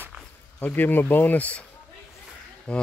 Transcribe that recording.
I'll give him a bonus.